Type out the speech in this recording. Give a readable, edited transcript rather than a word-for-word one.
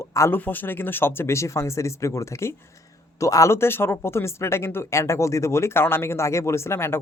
আলু ফসলে কিন্তু সবচেয়ে বেশি ফাঙ্গিসাইড স্প্রে করে থাকি। তো আলুতে সর্বপ্রথম স্প্রেটা কিন্তু অ্যান্টাকল দিতে বলি, কারণ আমি কিন্তু আগে বলেছিলাম।